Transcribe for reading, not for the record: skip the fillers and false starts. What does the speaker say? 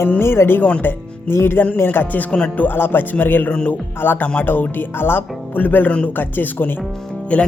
అన్నీ రెడీగా ఉంటాయి. నీట్గా నేను కట్ చేసుకున్నట్టు అలా పచ్చిమిరకాయలు 2, అలా టమాటా 1, అలా ఉల్లిపాయలు 2 కట్ చేసుకొని ఇలా.